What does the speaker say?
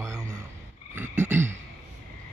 While now.